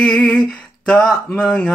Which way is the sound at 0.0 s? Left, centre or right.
Centre.